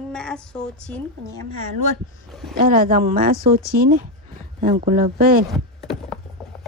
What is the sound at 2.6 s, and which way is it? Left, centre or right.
Speech, right.